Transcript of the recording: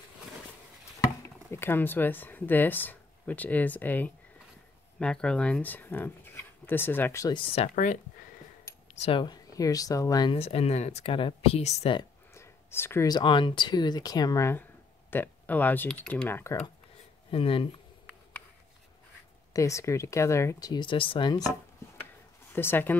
It comes with this, which is a macro lens. This is actually separate. So here's the lens, and then it's got a piece that screws onto the camera that allows you to do macro. And then they screw together to use this lens. The second